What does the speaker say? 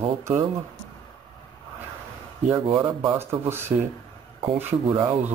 Voltando. E agora basta você configurar os